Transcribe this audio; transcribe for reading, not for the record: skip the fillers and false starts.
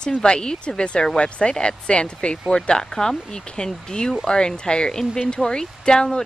To invite you to visit our website at santafeford.com. You can view our entire inventory, download